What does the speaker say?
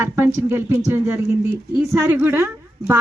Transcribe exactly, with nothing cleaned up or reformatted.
సర్పంచ్ని గెలిపించడం జరిగింది. ఈసారి కూడా.